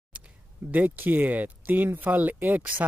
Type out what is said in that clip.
देखिए तीन फल एक साथ।